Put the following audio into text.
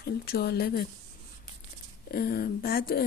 خیلی جالبه. بعد.